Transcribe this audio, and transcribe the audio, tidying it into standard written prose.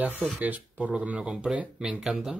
Que es por lo que me lo compré, me encanta.